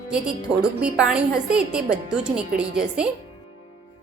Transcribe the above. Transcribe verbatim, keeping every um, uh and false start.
જેથી થોડુંક બી પાણી હશે તે બધું જ નીકળી જશે.